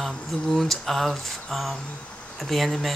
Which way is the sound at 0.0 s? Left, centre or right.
Centre.